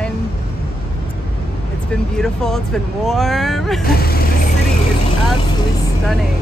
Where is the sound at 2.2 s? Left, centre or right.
Centre.